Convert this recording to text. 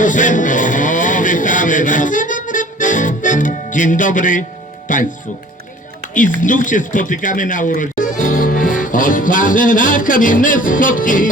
O, witamy was. Dzień dobry Państwu. I znów się spotykamy na urodziny. Chodź pane na kamienne schodki.